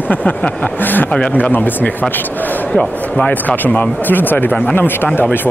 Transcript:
Aber wir hatten gerade noch ein bisschen gequatscht. Ja, war jetzt gerade schon mal zwischenzeitlich beim anderen Stand, aber ich